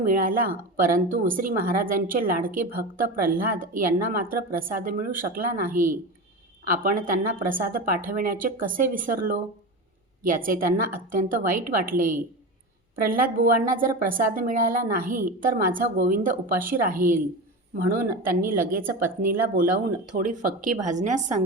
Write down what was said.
मिळाला, परंतु श्री महाराजांचे लाडके भक्त प्रल्हाद यांना मात्र प्रसाद मिळू शकला नाही. आपण त्यांना प्रसाद पाठविण्याचे कसे विसरलो, याचे त्यांना अत्यंत वाईट वाटले. प्रल्हादबुवांना जर प्रसाद मिळाला नाही तर माझा गोविंद उपाशी राहील. म्हणून त्यांनी लगेच पत्नीला बोलावून थोडी फक्की भाजण्यास सांगितली.